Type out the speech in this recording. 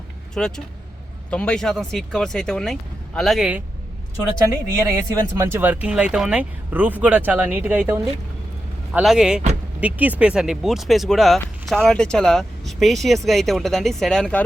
చూడొచ్చు, 90% seat covers అయితే ఉన్నాయి. అలాగే చూడొచ్చండి, rear AC vents మంచి వర్కింగ్లో అయితే ఉన్నాయి. రూఫ్ కూడా చాలా నీట్గా అయితే ఉంది. అలాగే డిక్కీ స్పేస్ అండి, బూట్ స్పేస్ కూడా చాలా అంటే చాలా స్పేషియస్గా అయితే ఉంటుందండి. Sedan car.